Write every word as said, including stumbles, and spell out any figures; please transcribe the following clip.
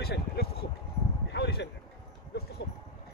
يشلع، لف أخوك، يحاول يشلع، لف أخوك.